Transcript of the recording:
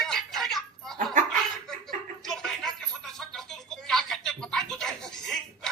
जो बहना के साथ ऐसा करते उसको क्या कहते हैं पता है तुझे?